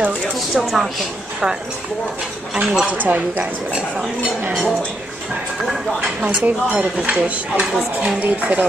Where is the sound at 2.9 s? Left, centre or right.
Right.